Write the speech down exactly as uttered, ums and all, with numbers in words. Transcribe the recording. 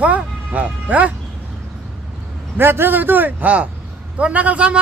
হ্যাঁ। হ্যাঁ, মেয়ে তুই যাবি তুই? হ্যাঁ। তোর নাকাল জামা।